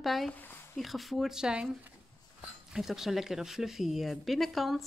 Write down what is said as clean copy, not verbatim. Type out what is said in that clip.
Bij die gevoerd zijn. Heeft ook zo'n lekkere fluffy binnenkant.